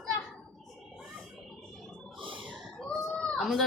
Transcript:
আমাদের।